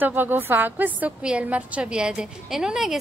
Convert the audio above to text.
Poco fa, questo qui è il marciapiede e non è che